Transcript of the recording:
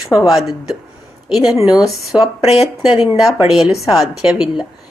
ಸೂಕ್ಷ್ಮವಾದದ್ದು. ಇದನ್ನು ಸ್ವಪ್ರಯತ್ನದಿಂದ ಪಡೆಯಲು ಸಾಧ್ಯವಿಲ್ಲ.